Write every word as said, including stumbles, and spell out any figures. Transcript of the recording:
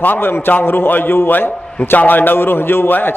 ផងវាមិនចង់រស់ឲ្យយូរហើយ មិនចង់ឲ្យនៅរស់យូរហើយ។